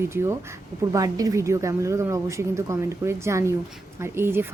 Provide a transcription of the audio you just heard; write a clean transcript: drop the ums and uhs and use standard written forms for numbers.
Video, অপুর বার্থডের video কেমন লাগলো তোমরা অবশ্যই কিন্তু কমেন্ট করে জানিও। আর এই যে।